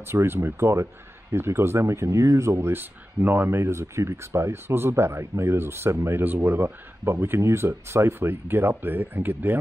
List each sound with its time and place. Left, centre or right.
0.0 s speech: right